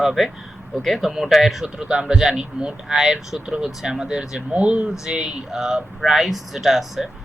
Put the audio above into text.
হবে। ওকে, তো মোট আয়ের সূত্র তো আমরা জানি। মোট আয়ের সূত্র হচ্ছে আমাদের যে মূল যেই প্রাইস যেটা আছে।